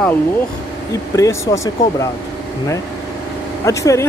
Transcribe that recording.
Valor e preço a ser cobrado, né? A diferença